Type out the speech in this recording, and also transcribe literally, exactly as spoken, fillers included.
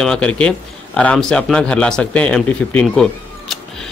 जमा करके आराम से अपना घर ला सकते हैं M T fifteen को।